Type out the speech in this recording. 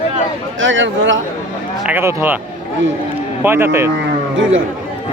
11 ধরা। 11 ধরা। কয় দাঁতের? দুই দাঁত।